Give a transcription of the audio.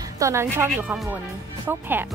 ตัวนั้นชอบอยู่ข้างบน พวกแพะ